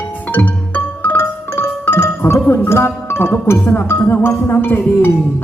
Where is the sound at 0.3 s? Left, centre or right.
Left.